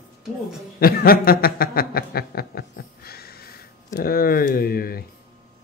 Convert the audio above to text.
Tudo. Ai, ai, ai.